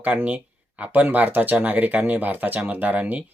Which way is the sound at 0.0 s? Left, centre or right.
Right.